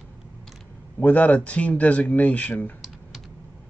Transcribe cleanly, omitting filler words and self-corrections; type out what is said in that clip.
Without a team designation.